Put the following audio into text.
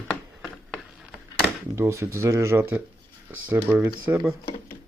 Досить заряджати себе від себе.